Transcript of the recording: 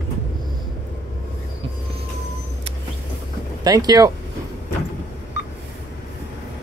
Thank you.